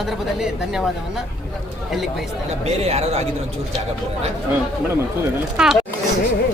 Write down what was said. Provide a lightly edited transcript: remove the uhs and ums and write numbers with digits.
ಸಂದರ್ಭದಲ್ಲಿ ಧನ್ಯವಾದವನ್ನು ಹೇಳಲಿಕ್ಕೆ ಬಯಸ್ತೇನೆ. ಬೇರೆ ಯಾರಾದ್ರು ಆಗಿದ್ರೆ ಒಂಚೂರು ಜಾಗ ಬಿಡೋಣ. ಮೇಡಮ್, ಒಂಚೂರು.